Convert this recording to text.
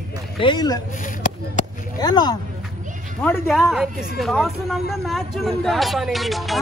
Tail ಏನು ನೋಡಿದ್ಯಾ? Toss ನಮ್ದೆ, ಮ್ಯಾಚ್ ನಮ್ದೆ.